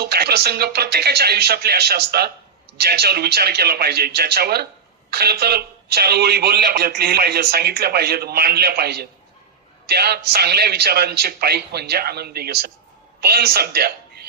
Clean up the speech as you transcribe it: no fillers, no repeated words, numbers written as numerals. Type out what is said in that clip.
काही प्रसंग प्रत्येकाच्या आयुष्यातले असे असतात ज्याच्यावर विचार केला पाहिजे, ज्याच्यावर खर तर चार ओळी बोलल्या पाहिजेत, लिहिल्या पाहिजेत, सांगितल्या पाहिजेत, मांडल्या पाहिजेत. त्या चांगल्या विचारांचे पाईक म्हणजे आनंद दिघे साहेब. पण सध्या.